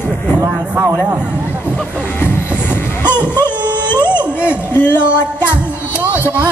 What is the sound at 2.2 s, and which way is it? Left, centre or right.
Music, left.